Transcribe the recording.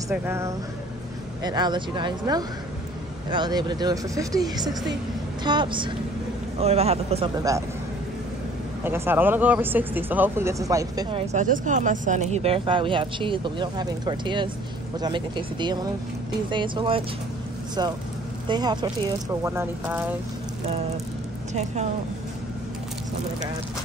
Now, and I'll let you guys know if I was able to do it for 50, 60 tops, or if I have to put something back. Like I said, I don't want to go over 60, so hopefully this is like 50. All right, so I just called my son and he verified we have cheese, but we don't have any tortillas, which I'm making quesadilla one of these days for lunch. So they have tortillas for $1.95, the 10 count. So I'm gonna grab.